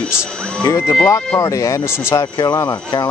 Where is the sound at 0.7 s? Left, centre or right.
Left.